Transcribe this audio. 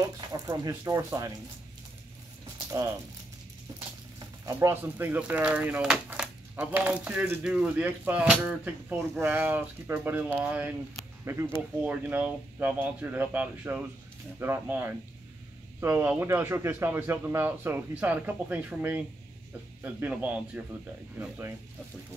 Books are from his store signings. I brought some things up there, you know. I volunteered to do the expediter, take the photographs, keep everybody in line, make people go forward, you know. So I volunteered to help out at shows that aren't mine. So I went down to Showcase Comics, helped him out. So he signed a couple things for me as being a volunteer for the day, you know what I'm saying? That's pretty cool.